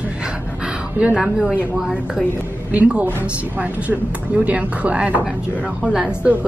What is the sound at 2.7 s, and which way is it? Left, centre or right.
Speech, centre.